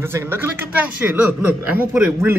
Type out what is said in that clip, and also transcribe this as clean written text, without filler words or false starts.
Look at that shit. Look, look. I'm gonna put it really